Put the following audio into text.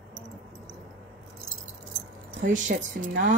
خيشات فنه.